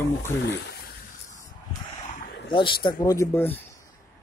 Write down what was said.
Крыле. Дальше так вроде бы.